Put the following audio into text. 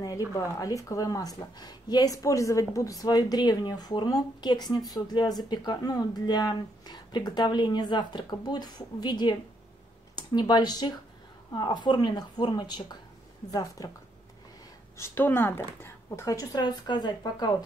Либо оливковое масло. Я использовать буду свою древнюю форму, кексницу для запека, ну, для приготовления завтрака. Будет в виде небольших оформленных формочек завтрак. Что надо? Вот хочу сразу сказать, пока вот